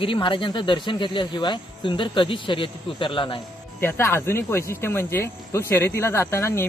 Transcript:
गिरी महाराजांचं दर्शन घेतल्याशिवाय सुंदर कधीच शर्यतीत उतरला नाही. त्याचा अजून एक वैशिष्ट्य म्हणजे तो शर्यतीला जाताना नेहमी.